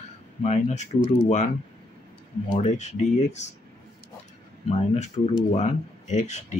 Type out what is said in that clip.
Minus 2ରୁ 1 mod x dx, minus 2ରୁ 1 x.